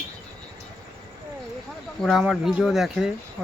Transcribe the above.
ওরা আমার ভিডিও দেখে।